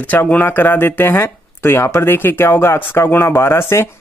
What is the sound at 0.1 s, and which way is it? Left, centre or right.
Speech, centre.